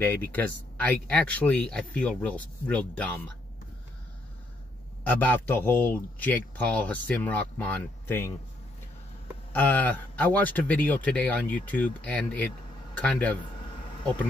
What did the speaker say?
Because I feel real, real dumb about the whole Jake Paul Hasim Rahman thing. I watched a video today on YouTube and it kind of opened